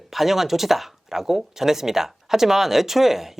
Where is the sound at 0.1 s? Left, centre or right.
Centre.